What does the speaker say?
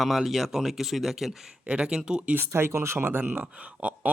আমালিয়াত অনেক কিছুই দেখেন, এটা কিন্তু স্থায়ী কোনো সমাধান না।